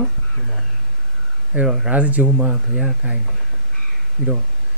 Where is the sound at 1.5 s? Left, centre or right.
Centre.